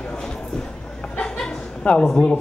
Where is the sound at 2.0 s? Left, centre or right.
Centre.